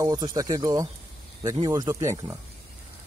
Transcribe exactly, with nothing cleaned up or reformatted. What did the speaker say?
Coś takiego jak miłość do piękna.